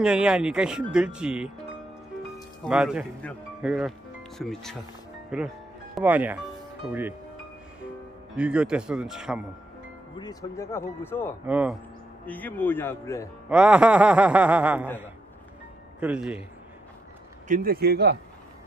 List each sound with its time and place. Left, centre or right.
0.0 s speech: centre
8.4 s speech: centre
10.1 s speech: centre
11.4 s speech: centre
13.5 s speech: centre
16.0 s speech: centre
17.5 s speech: right